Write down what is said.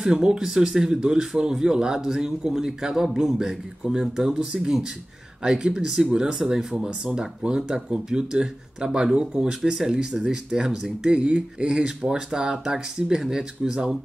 Afirmou que seus servidores foram violados em um comunicado à Bloomberg, comentando o seguinte: a equipe de segurança da informação da Quanta Computer trabalhou com especialistas externos em TI em resposta a ataques cibernéticos a um